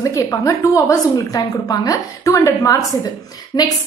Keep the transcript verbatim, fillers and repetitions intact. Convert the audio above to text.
வந்து கேட்பாங்க. Two hours உங்களுக்கு டைம் கொடுப்பாங்க. Two hundred marks இது. நெக்ஸ்ட்.